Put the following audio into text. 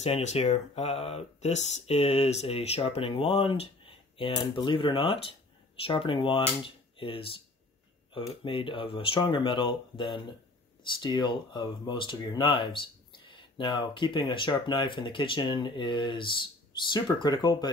Daniels here. This is a sharpening wand, and believe it or not, sharpening wand is made of a stronger metal than steel of most of your knives. Now, keeping a sharp knife in the kitchen is super critical, but